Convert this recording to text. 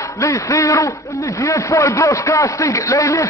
li jsiru l-liġijiet fuq il-broadcasting lejliet.